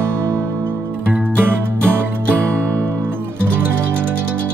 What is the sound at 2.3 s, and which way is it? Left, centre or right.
Music, right.